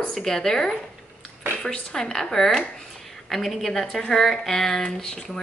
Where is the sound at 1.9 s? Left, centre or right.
Centre.